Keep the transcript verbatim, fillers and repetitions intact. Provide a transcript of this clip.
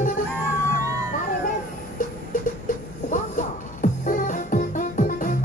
Marites Bongko.